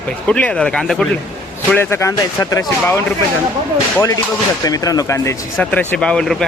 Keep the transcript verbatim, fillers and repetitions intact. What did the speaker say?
कुठले आहे दादा कांदा? कुठले? सुळ्याचा कांदा आहे. सतराशे बावन्न रुपये झाला. क्वालिटी बघू शकता मित्रांनो कांद्याची. सतराशे बावन्न रुपये.